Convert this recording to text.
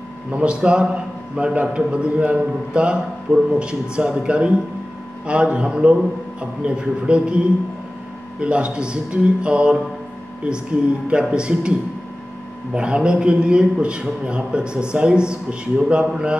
नमस्कार, मैं डॉक्टर बद्रीनारायण गुप्ता, पूर्व मुख्य चिकित्सा अधिकारी। आज हम लोग अपने फेफड़े की इलास्टिसिटी और इसकी कैपेसिटी बढ़ाने के लिए कुछ हम यहाँ पे एक्सरसाइज, कुछ योगा।